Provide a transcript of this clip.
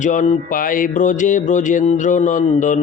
জন পায় ব্রজে ব্রজেন্দ্র নন্দন।